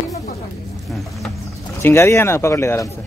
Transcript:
चिंगारी है ना, पकड़ लेगा आराम से।